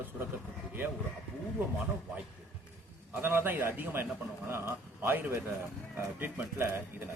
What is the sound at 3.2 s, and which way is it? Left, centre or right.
A man's voice, right.